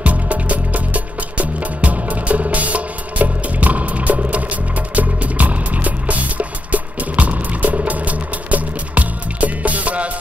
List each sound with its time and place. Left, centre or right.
0.0 s music: right